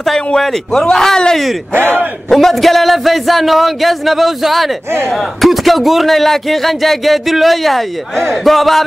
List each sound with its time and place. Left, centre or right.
0.0 s speech: centre
1.7 s speech: right
2.2 s a man's voice: centre